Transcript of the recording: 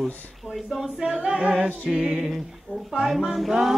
Pois Dom Celeste, o Pai mandou.